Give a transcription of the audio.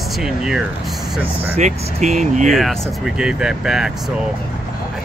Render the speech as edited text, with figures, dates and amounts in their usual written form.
16 years since then. 16 years. Yeah, since we gave that back. So I